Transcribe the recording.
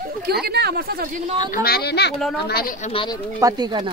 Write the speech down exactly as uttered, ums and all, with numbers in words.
क्योंकि ना हमारे ससुर जी का नाम हमारे ना हमारे हमारे पति का नाम।